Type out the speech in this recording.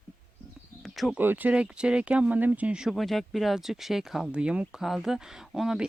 Çok ölçerek biçerek yapmadığım için şu bacak birazcık şey kaldı, yamuk kaldı. Ona bir